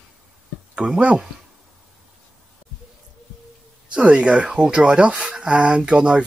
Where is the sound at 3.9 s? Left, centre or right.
Centre.